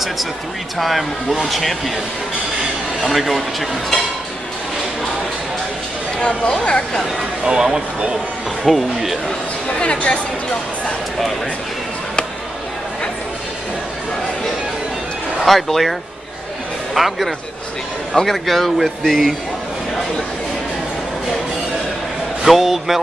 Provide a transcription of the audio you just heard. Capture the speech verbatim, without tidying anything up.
It's a three-time world champion. I'm gonna go with the chicken masala. A bowl or a cup? Oh, I want the bowl. Oh yeah. What kind of dressing do you want with salad? Uh, ranch. All right, Blair. I'm gonna I'm gonna go with the gold medal.